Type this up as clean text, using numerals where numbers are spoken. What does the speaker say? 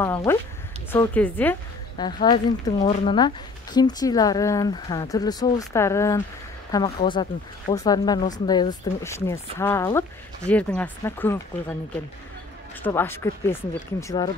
Ғой. Сол кезде холодильниктің орнына кимчиларын, түрлі соустарын, тамаққа қосатын осылардың бәрін осындай ыдыстың ішіне салып, жердің астына көміп қойған екен, чтобы ашып кетпесін деп кимчилары.